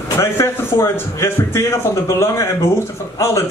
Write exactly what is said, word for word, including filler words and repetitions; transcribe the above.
Wij vechten voor het respecteren van de belangen en behoeften van alle.